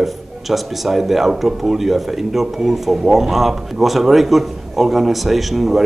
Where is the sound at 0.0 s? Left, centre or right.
Centre.